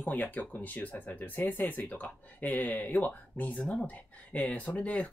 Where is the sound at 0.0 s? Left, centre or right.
Left.